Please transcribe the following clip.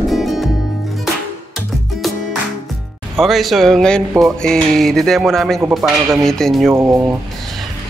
Okay, so ngayon po, i-demo namin kung paano gamitin yung